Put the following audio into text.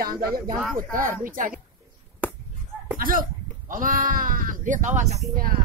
Jangan putar, Dwica. Masuk. Oman, lihat lawan kakinya.